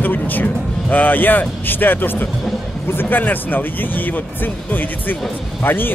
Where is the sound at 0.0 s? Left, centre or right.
Left.